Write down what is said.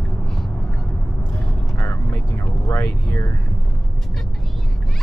All right, I'm making a right here.